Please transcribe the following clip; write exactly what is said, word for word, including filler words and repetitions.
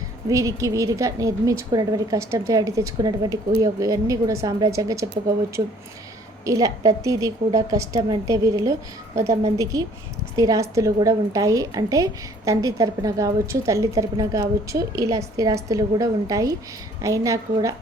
వీరికి వీరిగా నిర్మించుకున్నటువంటి కష్టంతో అడి తెచ్చుకున్నటువంటి అన్నీ కూడా సామ్రాజ్యంగా చెప్పుకోవచ్చు. ఇలా ప్రతిదీ కూడా కష్టం అంటే వీరిలో కొంతమందికి స్థిరాస్తులు కూడా ఉంటాయి. అంటే తండ్రి తరపున కావచ్చు, తల్లి తరపున కావచ్చు, ఇలా స్థిరాస్తులు కూడా ఉంటాయి. అయినా కూడా.